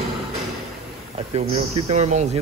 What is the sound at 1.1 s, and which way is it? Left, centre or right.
Speech, centre.